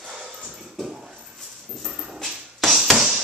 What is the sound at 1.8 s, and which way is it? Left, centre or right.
Dog, centre.